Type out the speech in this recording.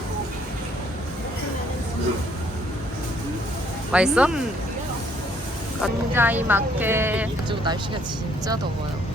맛있어? 간자이 마켓. 지금 날씨가 진짜 더워요.